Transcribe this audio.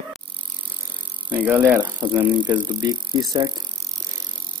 Aí galera, fazendo a limpeza do bico aqui, certo?